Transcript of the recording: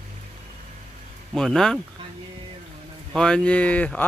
Menang. Anjir.